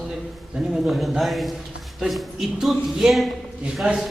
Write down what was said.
За ними доглядають. Тобто і тут є якась.